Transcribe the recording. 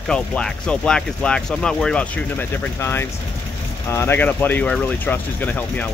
Out black. So black is black, so I'm not worried about shooting them at different times. And I got a buddy who I really trust who's going to help me out.